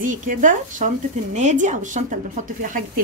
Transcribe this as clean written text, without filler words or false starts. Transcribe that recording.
دي كده شنطة النادي أو الشنطة اللي بنحط فيها حاجة.